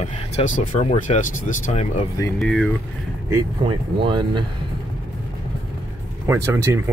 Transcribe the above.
Tesla firmware test, this time of the new 8.1.17.